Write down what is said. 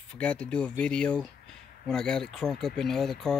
Forgot to do a video when I got it crunk up in the other car.